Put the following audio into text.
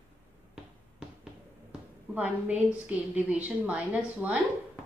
One main scale division minus 1.